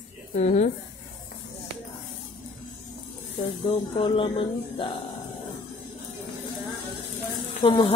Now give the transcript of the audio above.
Perdón por la manita. Como.